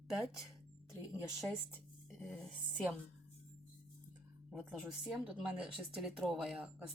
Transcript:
5, 3, не, 6, 7. Вот ложу 7. Тут у мене 6-літрова.